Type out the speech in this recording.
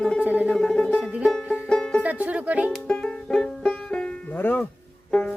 ওর চ্যানেলেও ভালোবাসা দিবেন। উস্তাদ শুরু করি। ধরো।